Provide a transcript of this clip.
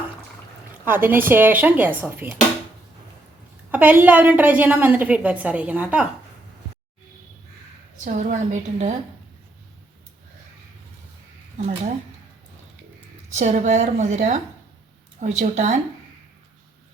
അതിന് ശേഷം gas off ചെയ്യാം. അപ്പോൾ എല്ലാവരും ട്രൈ ചെയ്യണം, എന്നിട്ട് ഫീഡ്ബാക്ക്സ് അറിയിക്കണം കേട്ടോ. ചോറ് വിളമ്പിയിട്ടുണ്ട്. നമ്മുടെ ചെറുപയർ മുതിര ഒഴിച്ചുകൂട്ടാൻ.